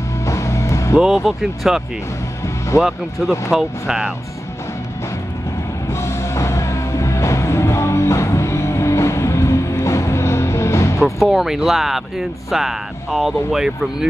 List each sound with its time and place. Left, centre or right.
0.2 s music: left
0.9 s speech: centre
2.8 s speech: centre
5.9 s music: left
11.0 s speech: centre